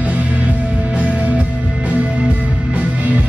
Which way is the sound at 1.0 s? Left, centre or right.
Right.